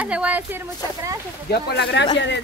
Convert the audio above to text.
Le voy a decir muchas gracias. Yo por la gracia de